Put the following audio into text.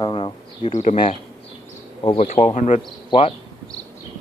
I don't know, you do the math. Over 1200 watt.